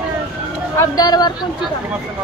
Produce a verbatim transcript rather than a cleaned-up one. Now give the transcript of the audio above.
अब डरवर कौन चीज?